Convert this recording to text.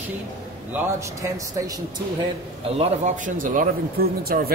Large 10-station toolhead, a lot of options, a lot of improvements are available.